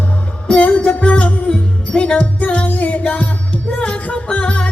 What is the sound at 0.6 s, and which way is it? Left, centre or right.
Music, left.